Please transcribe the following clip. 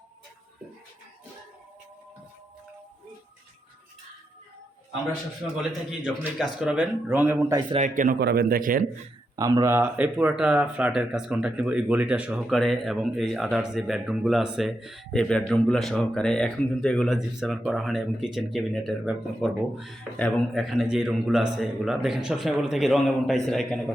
আমরা সবসময় বলে থাকি, যখন এই কাজ করাবেন রং এবং টাইলসের আগে কেন করাবেন। দেখেন, আমরা এই পুরোটা ফ্ল্যাটের কাজ কন্ট্রাক্ট নেব, এই গলিটা সহকারে এবং এই আদার্স যে বেডরুমগুলো আছে এই বেডরুমগুলো সহকারে। এখন কিন্তু এগুলো জিপসামের করা হয় না এবং কিচেন ক্যাবিনেটের ব্যবহার করব। এবং এখানে যে রুমগুলো আছে এগুলো দেখেন, সবসময় বলে থাকি রং এবং টাইলসের আগে কেন।